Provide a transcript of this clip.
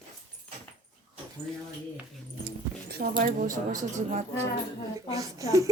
সবাই বসে বসে ঝিমাচ্ছে।